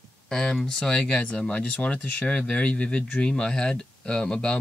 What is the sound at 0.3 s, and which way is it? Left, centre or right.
Speech, centre.